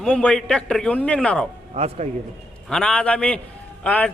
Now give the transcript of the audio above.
Mumbai tractor घेऊन निघणार आहोत. आज काय गेलं? आणि आज आम्ही.